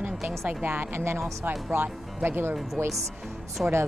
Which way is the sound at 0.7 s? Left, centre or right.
Right.